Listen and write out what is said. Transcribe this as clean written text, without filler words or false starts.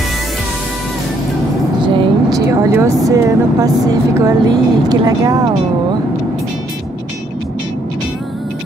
Gente, olha o Oceano Pacífico ali, que legal!